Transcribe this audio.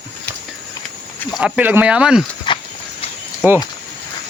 Apil ag mayaman. Oh.